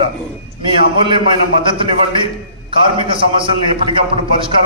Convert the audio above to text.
మీ అమూల్యమైన మద్దతునివ్వండి. కార్మిక సమస్యలను ఎప్పటికప్పుడు పరిష్కారం.